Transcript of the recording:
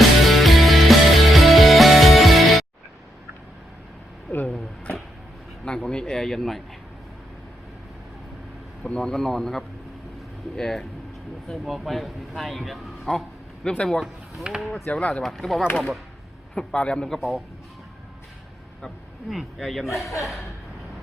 เออ นั่งตรงนี้แอร์เย็นหน่อย คนนอนก็นอนนะครับ แอร์ ใส่หมวกไปสีไทยอีกแล้ว เอาลืมใส่หมวก โอ้เสียเวลาจ้ะปะคือบอกมาพร้อมรถ ปลาแหลมลืมกระเป๋า ครับแอร์เย็นหน่อย